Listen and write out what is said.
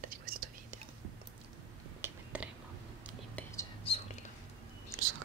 Di questo video che metteremo invece sul mio.